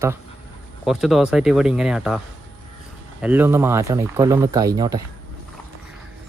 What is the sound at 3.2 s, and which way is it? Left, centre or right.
Speech, centre.